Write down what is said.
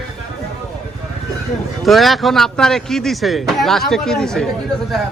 তো এখন আপনারে কি দিছে লাস্টে, কি দিছে?